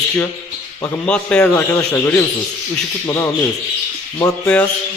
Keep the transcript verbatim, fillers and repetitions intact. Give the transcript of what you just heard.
Gözüküyor. Bakın mat beyaz arkadaşlar, görüyor musunuz? Işık tutmadan anlıyoruz. Mat beyaz.